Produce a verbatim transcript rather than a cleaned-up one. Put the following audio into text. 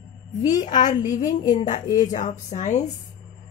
We are living in the age of science.